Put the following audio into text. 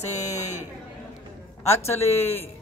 Actually,